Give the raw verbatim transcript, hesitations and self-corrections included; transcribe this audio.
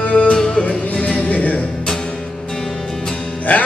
Yeah.